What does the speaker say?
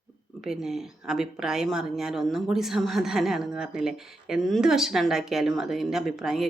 പിന്നെ അഭിപ്രായം അറിഞ്ഞാൽ ഒന്നും കൂടി സമാധാനമാണെന്ന് പറഞ്ഞില്ലേ. എന്ത് ഭക്ഷണം ഉണ്ടാക്കിയാലും അതിന്റെ അഭിപ്രായം.